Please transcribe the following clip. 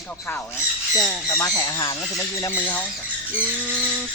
ขาวๆนะ จ้ะ สามารถให้อาหารมันจะมาอยู่ในมือเขา อืม